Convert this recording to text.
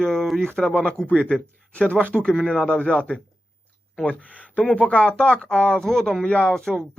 Їх треба накупити. Ще два штуки мені треба взяти. Ось. Тому поки так, а згодом я все.